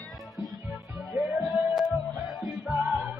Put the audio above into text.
Yeah, they'll pass you by.